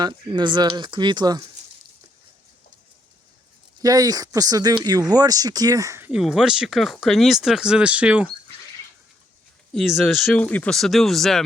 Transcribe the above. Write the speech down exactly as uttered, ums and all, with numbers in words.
Не заквітла. Я їх посадив і в горщики, і в горщиках, в каністрах залишив. І залишив, і посадив в землю.